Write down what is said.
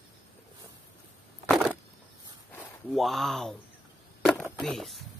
Wow. Fish.